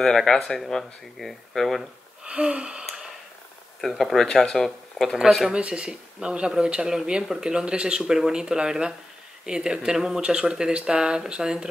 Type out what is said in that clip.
De la casa y demás, así que... Pero bueno. Tenemos que aprovechar esos 4 meses. 4 meses, sí. Vamos a aprovecharlos bien porque Londres es súper bonito, la verdad. Y tenemos mucha suerte de estar, o sea, dentro.